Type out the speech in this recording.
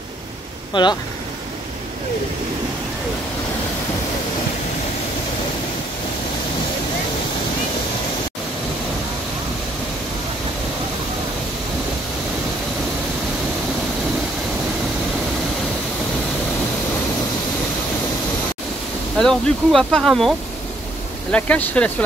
Voilà. Alors du coup, apparemment, la cache serait là sur la